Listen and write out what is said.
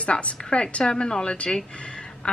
That's the correct terminology.